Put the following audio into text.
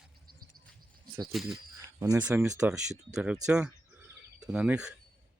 Це тут вони самі старші тут деревця, то на них.